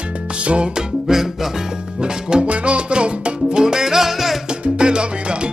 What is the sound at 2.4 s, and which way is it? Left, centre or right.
Music, right.